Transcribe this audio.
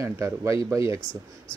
అంటారు, y by X.